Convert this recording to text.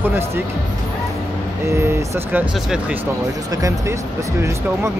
Pronostic. Et ça serait triste en vrai, je serais quand même triste parce que j'espère au moins que